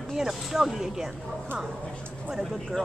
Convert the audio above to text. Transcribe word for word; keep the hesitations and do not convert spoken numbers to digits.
Being a doggy again, huh? What a good girl.